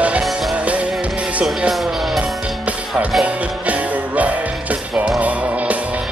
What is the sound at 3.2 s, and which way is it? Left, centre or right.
Music, right.